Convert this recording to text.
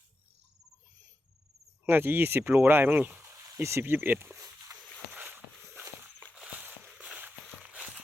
น่าจะ20 โลได้มั้งนี่20 21